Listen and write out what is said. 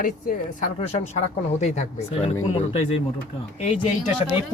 Circulation সারাক্ষণ হতেই থাকবে। স্যার, এখানে কোন মোটরটা? এই যে এই মোটরটা। এই যে এইটার সাথে।